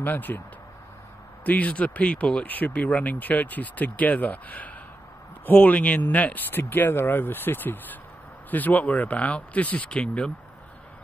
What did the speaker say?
Imagined. These are the people that should be running churches together, hauling in nets together over cities. This is what we're about. This is kingdom.